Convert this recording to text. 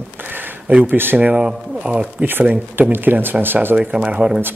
A UPC-nél a ügyfeleink több mint 90%-a már 30